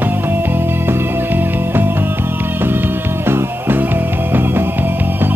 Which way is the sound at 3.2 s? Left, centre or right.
Right.